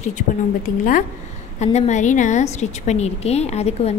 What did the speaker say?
Stitch பண்ணுவோம் பார்த்தீங்களா, அந்த மாதிரி நான் ஸ்டிச் பண்ணியிருக்கேன். அதுக்கு வந்து.